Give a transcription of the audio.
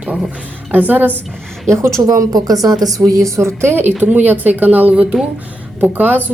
Того. А зараз я хочу вам показати свої сорти, і тому я цей канал веду, показую.